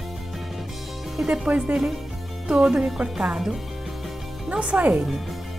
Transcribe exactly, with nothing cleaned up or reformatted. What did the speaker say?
E depois dele todo recortado, não só ele.